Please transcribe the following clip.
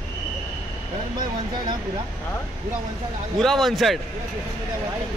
करण भाई, one side. हाँ, पूरा. पूरा वन साइड. पूरा वन साइड. पूरा social media.